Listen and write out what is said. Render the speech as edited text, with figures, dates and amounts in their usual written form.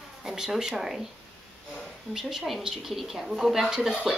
I'm so sorry. I'm so sorry, Mr. Kitty Cat. We'll go back to the foot.